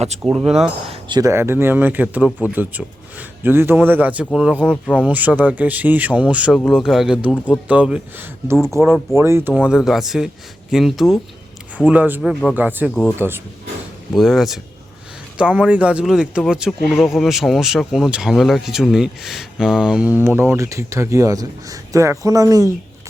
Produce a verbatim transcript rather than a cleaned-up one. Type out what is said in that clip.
কাজ করবে না, সেটা অ্যাডেনিয়ামের ক্ষেত্রেও প্রযোজ্য। যদি তোমাদের গাছে কোনো রকমের সমস্যা থাকে, সেই সমস্যাগুলোকে আগে দূর করতে হবে। দূর করার পরেই তোমাদের গাছে কিন্তু ফুল আসবে বা গাছে গ্রোথ আসবে, বোঝা গেছে? তো আমার এই গাছগুলো দেখতে পাচ্ছ, কোনো রকমের সমস্যা, কোনো ঝামেলা কিছু নেই, মোটামুটি ঠিকঠাকই আছে। তো এখন আমি।